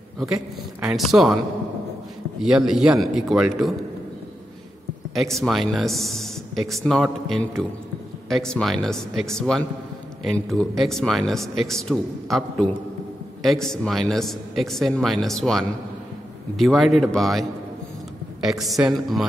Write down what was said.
Okay, and so on. Ln equal to x minus x naught into x minus x1 into x minus x2 up to x minus xn minus 1 divided by xn.